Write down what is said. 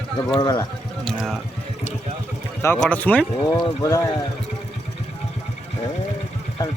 ভোরবেলা। তাও কটার সময়? ও বোধ হয়।